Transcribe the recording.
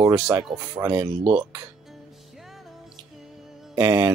Motorcycle front end look. And